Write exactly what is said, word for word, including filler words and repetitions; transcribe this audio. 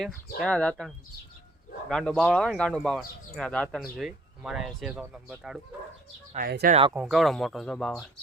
ક્યાં દાંતણ? ગાંડો બાવળ આવે ને, ગાંડો બાવળ, એના દાંતણ જોઈ. અમારે અહીંયા છે તો તમને બતાડું. આ છે ને, આખો કેવડો મોટો છે બાવળ.